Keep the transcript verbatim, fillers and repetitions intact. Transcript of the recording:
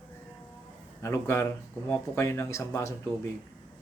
na lugar. Kumuha po kayo ng isang basong tubig.